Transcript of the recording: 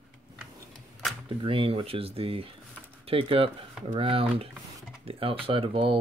The green, which is the take up around the outside of all